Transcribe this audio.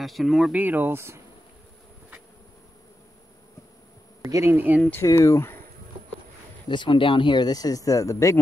Catching more beetles. We're getting into this one down here. This is the big